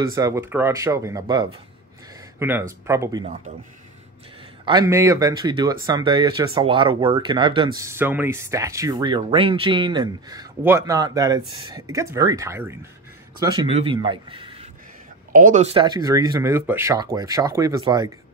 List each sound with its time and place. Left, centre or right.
0.0 s speech: centre
4.6 s speech: centre
15.3 s speech: right; by 18.1 s centre